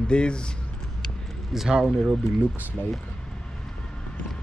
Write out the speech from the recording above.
This is how Nairobi looks like.